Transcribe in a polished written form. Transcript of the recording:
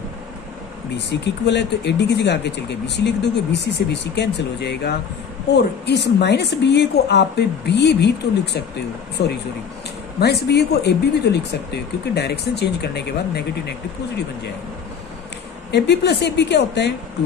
BC की equal है, तो AD की जगह आगे चल के BC लिख दोगे, BC से BC cancel हो जाएगा। और इस माइनस BA को आप BA भी तो लिख सकते हो, sorry minus BA को AB भी तो लिख सकते हो, क्योंकि डायरेक्शन चेंज करने के बाद negative negative positive बन जाएगा। AB plus AB क्या होता है?